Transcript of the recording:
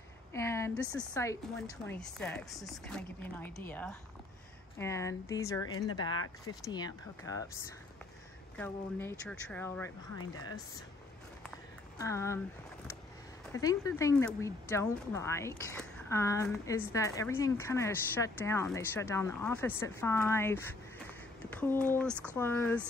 And this is site 126, just to kind of give you an idea. And these are in the back, 50 amp hookups. Got a little nature trail right behind us. I think the thing that we don't like is that everything kind of shut down. They shut down the office at 5. The pool is closed.